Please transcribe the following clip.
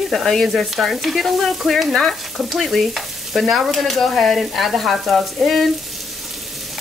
The onions are starting to get a little clear, not completely, but now we're going to go ahead and add the hot dogs in.